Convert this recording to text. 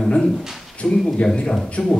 중국이 아니라 중국.